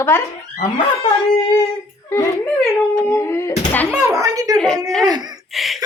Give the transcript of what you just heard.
பாரு. அம்மா பாரு, என்ன வேணும்? அம்மா வாங்கிட்டு வருவாங்க.